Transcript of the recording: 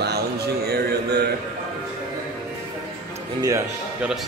Lounging area there. And yeah, got a